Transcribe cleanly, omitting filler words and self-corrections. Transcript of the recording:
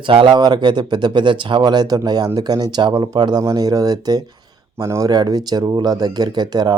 చాలా వరకు అయితే పెద్ద పెద్ద చేపలు అయితే ఉన్నాయి. అందుకని చేపలు పడదామని ఈరోజు అయితే మన ఊరి అడవి చెరువుల దగ్గరికి అయితే.